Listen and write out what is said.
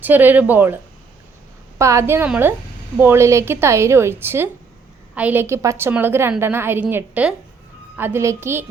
ചെറിയൊരു ബോള്. അപ്പോൾ ആദ്യം നമ്മൾ ബോളിലേക്ക് തൈര് ഒഴിച്ച് അതിലേക്ക് പച്ചമുളക് രണ്ടെണ്ണം അരിഞ്ഞിട്ട് അതിലേക്ക്